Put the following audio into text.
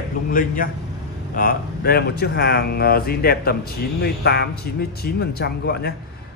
Lung linh nhá. Đó, đây là một chiếc hàng zin đẹp tầm 98 99% các bạn nhé.